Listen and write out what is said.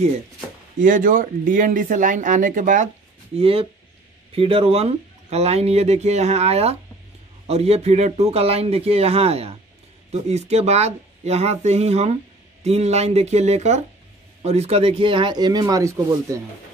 ये जो DND से लाइन आने के बाद ये फीडर 1 का लाइन ये देखिए यहाँ आया और ये फीडर 2 का लाइन देखिए यहाँ आया। तो इसके बाद यहाँ से ही हम 3 लाइन देखिए लेकर और इसका देखिए यहाँ MMR इसको बोलते हैं।